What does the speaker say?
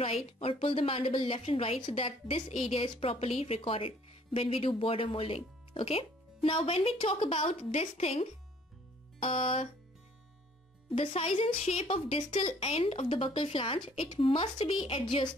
Right, or pull the mandible left and right so that this area is properly recorded when we do border molding. Okay, now when we talk about this thing, the size and shape of distal end of the buccal flange, it must be adjusted.